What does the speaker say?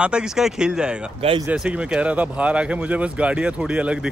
तक इसका खेल जाएगा। गाइस जैसे कि मैं कह रहा था, बाहर आके मुझे बस गाड़ियाँ थोड़ी अलग दिख।